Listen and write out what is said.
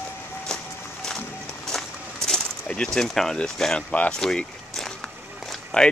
I just impounded this van last week. How you